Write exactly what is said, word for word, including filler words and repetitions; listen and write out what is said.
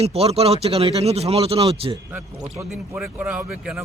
পর করা হচ্ছে কেন, এটা নিয়েও তো সমালোচনা হচ্ছে। না, কতদিন পরে করা হবে, কেন?